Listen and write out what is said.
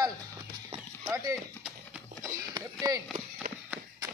13, 15.